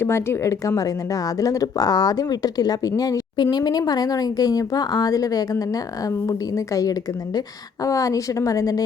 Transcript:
മാറ്റി എടുക്കാൻ പറയുന്നുണ്ട്. ആദിൽ എന്നിട്ട് ആദ്യം വിട്ടിട്ടില്ല. പിന്നെ പിന്നെയും പിന്നെയും പറയാൻ തുടങ്ങിക്കഴിഞ്ഞപ്പോൾ ആദിൽ വേഗം തന്നെ മുടിയിൽ നിന്ന് കൈ എടുക്കുന്നുണ്ട്. അപ്പോൾ അനീഷേട്ടൻ പറയുന്നുണ്ട്,